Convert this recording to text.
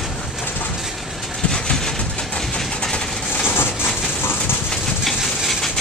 (no speech)